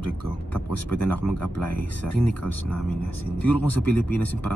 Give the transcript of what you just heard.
Ko. Tapos pwede na ako mag-apply sa clinicals namin na siguro kung sa Pilipinas yung parang